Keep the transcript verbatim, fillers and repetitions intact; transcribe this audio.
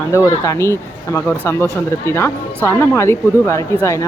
வந்து ஒரு தனி நமக்கு ஒரு சந்தோஷம், திருப்தி தான். ஸோ அந்த மாதிரி புது வெரைட்டிஸாக என்ன.